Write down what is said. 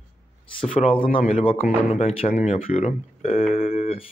Sıfır aldığından beri bakımlarını ben kendim yapıyorum.